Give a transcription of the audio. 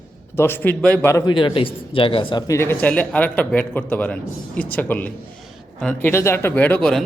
10 feet by 12 ফিটের একটা জায়গা আছে। আপনি এটাকে চাইলে আর একটা বেড করতে পারেন ইচ্ছা করলেই, কারণ এটা যে একটা বেডও করেন।